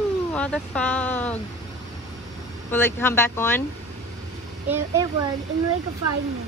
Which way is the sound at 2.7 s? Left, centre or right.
Centre.